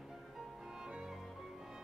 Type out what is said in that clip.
(no speech)